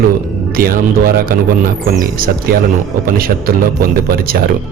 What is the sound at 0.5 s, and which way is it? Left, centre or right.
Speech, right.